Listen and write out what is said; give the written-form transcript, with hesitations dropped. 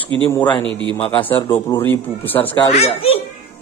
Ini murah nih di Makassar 20.000, besar sekali ya.